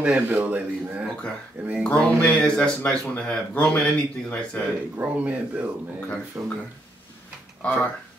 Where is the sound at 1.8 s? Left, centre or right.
Centre.